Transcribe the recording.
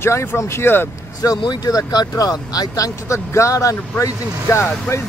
Journey from here, so moving to the Katra, I thank to the God and praising God. Praise.